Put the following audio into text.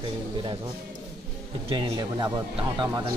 Training लिइरहेको छौँ। यो ट्रेनिङले पनि अब ठाउँ ठाउँमा।